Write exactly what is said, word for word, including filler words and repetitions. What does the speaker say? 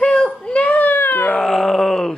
Poop, no! Gross.